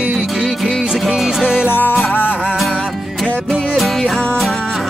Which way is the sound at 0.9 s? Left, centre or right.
Centre.